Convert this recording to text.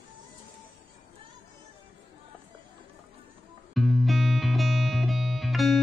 (no speech)